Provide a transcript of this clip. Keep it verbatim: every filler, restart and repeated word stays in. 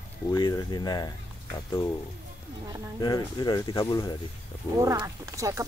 Kuwi terus dina satu. Warnane. Piro tiga puluh tadi? tiga puluh. Ora, seket.